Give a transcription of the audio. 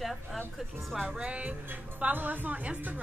Chef of Cookie Soiree. Follow us on Instagram.